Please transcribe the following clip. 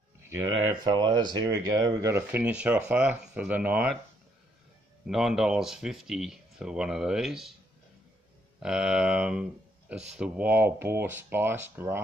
G'day fellas, here we go. We've got a finish offer for the night. $9.50 for one of these. It's the Wild Boar Spiced Rum.